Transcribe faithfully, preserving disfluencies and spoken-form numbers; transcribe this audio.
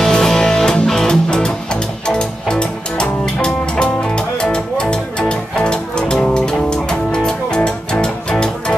(no speech)